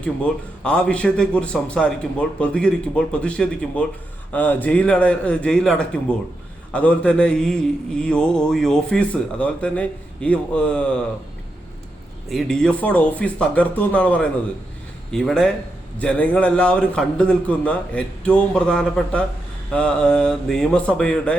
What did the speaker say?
ആ വിഷയത്തെക്കുറിച്ച് സംസാരിക്കുമ്പോൾ, പ്രതികരിക്കുമ്പോൾ, പ്രതിഷേധിക്കുമ്പോൾ, ജയിലടയ്ക്കുമ്പോൾ, അതുപോലെ തന്നെ ഈ ഓഫീസ്, അതുപോലെ തന്നെ ഈ DFOയുടെ ഓഫീസ് തകർത്തു എന്നാണ് പറയുന്നത്. ഇവിടെ ജനങ്ങളെല്ലാവരും കണ്ടു നിൽക്കുന്ന ഏറ്റവും പ്രധാനപ്പെട്ട നിയമസഭയുടെ.